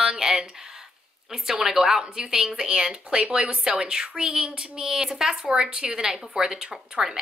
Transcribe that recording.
and I still want to go out and do things, and Playboy was so intriguing to me. So fast forward to the night before the tournament.